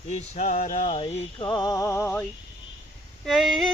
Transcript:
ইশারাই কয়। এই।